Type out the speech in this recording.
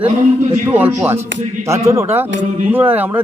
একটু অল্প আছে, তার জন্য ওটা পুনরায় আমরা।